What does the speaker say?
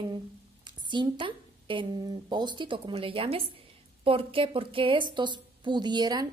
cinta, en post-it o como le llames. ¿Por qué? Porque estos pudieran